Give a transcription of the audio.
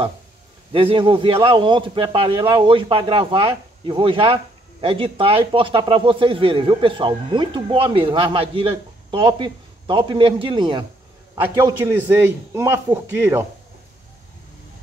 Desenvolvi ela ontem, preparei ela hoje para gravar e vou já editar e postar para vocês verem, viu, pessoal? Muito boa mesmo, a armadilha top, top mesmo de linha. Aqui eu utilizei uma forquilha, ó.